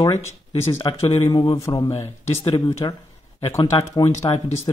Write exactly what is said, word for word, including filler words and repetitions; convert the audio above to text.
Storage. This is actually removable from a distributor, a contact point type distributor.